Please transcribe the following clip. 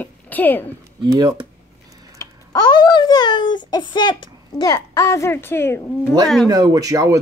Two. Yep. All of those except the other two. Let me know what y'all would